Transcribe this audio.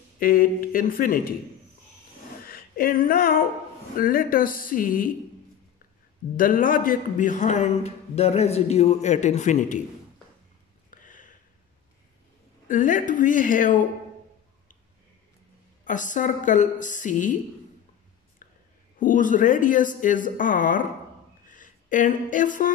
At infinity. And now let us see the logic behind the residue at infinity. Let we have a circle C whose radius is r, and f.